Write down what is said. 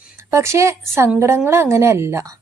പക്ഷേ സങ്കടങ്ങൾ അങ്ങനെയല്ല.